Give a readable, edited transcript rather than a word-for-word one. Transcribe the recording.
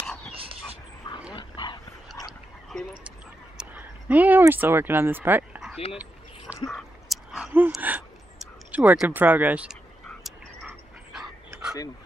Yeah, we're still working on this part. It's a work in progress.